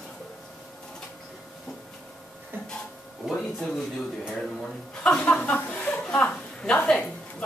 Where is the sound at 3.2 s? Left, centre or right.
Centre.